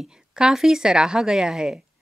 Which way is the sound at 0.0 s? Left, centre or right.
Centre.